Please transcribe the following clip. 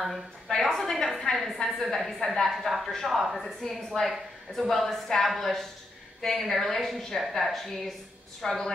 But I also think that was kind of insensitive that he said that to Dr. Shaw, because it seems like it's a well-established thing in their relationship that she's struggling.